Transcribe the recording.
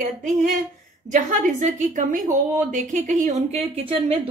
कहते हैं जहां रिज़्क की कमी हो वो देखें कहीं उनके किचन में।